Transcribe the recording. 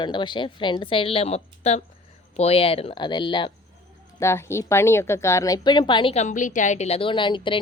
പക്ഷേ ഫ്രണ്ട് സൈഡിലെ മൊത്തം പോയായിരുന്നു. അതെല്ലാം ദാ ഈ പണിയൊക്കെ കാരണം ഇപ്പോഴും പണി കംപ്ലീറ്റ് ആയിട്ടില്ല. അതുകൊണ്ടാണ് ഇത്രയും.